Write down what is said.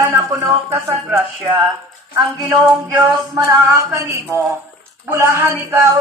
Napuno ka sa grasya, ang Ginoong Dios manaa kanimo. Bulahan ikaw.